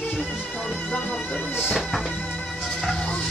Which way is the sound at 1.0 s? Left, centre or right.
Centre.